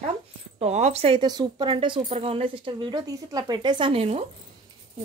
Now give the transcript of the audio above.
Tops అయితే super అంటే సూపర్గా ఉన్నాయి సిస్టర్. వీడియో తీసి ఇట్లా పెట్టేశాను నేను.